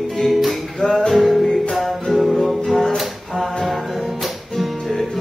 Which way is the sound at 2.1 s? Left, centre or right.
Centre.